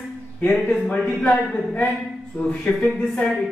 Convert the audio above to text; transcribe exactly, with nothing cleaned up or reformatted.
Here it is multiplied with n, so shifting this side it